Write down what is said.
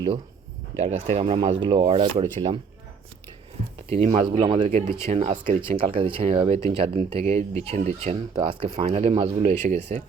যার কাছ থেকে আমরা মাছগুলো অর্ডার করেছিলাম, তো তিনি মাছগুলো আমাদেরকে দিচ্ছেন, আজকে দিচ্ছেন, কালকে দিচ্ছেন, এভাবে 3-4 দিন থেকে দিচ্ছেন দিচ্ছেন। তো আজকে ফাইনালি মাছগুলো এসে গেছে।